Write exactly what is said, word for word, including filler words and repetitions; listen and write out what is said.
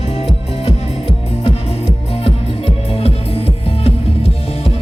(no speech)